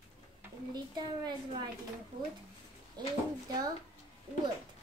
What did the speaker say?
Little Red Riding Hood in the Wood.